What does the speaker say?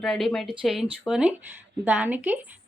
Readymade చేయించుకొని దానికి.